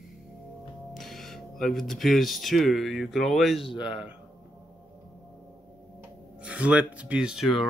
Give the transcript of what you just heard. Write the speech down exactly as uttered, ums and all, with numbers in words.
Like with the P S two, you could always uh, flip the P S two.